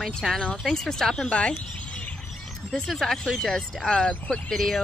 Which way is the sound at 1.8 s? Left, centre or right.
Left.